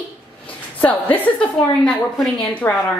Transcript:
So this is the flooring that we're putting in throughout our